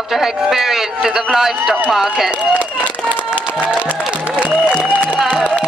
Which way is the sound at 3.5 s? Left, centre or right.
Right.